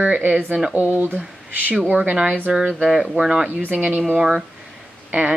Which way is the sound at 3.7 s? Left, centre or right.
Right.